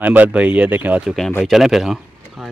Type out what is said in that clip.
अहमद भाई ये देखें आ चुके हैं भाई, चलें फिर। हाँ।